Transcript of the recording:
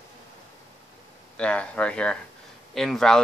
Yeah, right here. Invalid.